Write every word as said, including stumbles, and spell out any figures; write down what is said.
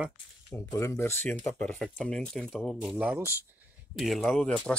Como pueden ver, sienta perfectamente en todos los lados. Y el lado de atrás.